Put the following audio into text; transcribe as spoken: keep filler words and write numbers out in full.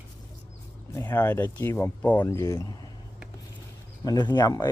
នេះហើយដែលជីបំពន់យើងមនុស្សញ៉ាំអី។